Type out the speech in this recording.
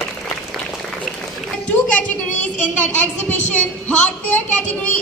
Two categories in that exhibition, hardware category.